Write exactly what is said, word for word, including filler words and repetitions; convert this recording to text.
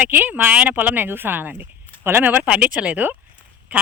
మా ఆయన పొలం నేను చూస్తున్నానండి. పొలం ఎవరు పండించలేదు.